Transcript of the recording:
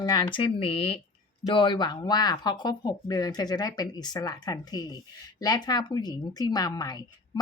งานเช่นนี้ โดยหวังว่าพอครบ6 เดือนเธอจะได้เป็นอิสระทันที และถ้าผู้หญิงที่มาใหม่